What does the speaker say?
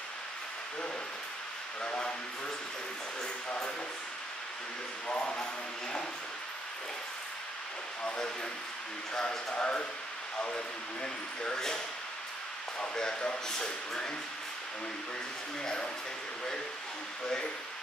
Good. What I want to do first is get him straight targets. So he gets the ball, not no hand. I'll let him, when he tries hard, I'll let him win and carry it. I'll back up and say bring. And when he brings it to me, I don't take it away. We play.